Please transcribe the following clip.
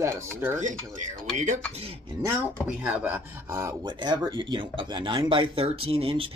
That a stir. Okay, there we go. And now we have a whatever, you know, a 9 by 13 inch.